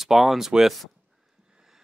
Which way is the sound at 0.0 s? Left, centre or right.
Centre.